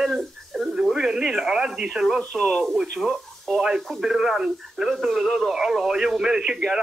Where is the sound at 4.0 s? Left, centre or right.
Centre.